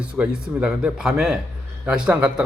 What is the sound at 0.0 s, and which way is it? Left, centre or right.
A man's voice, centre.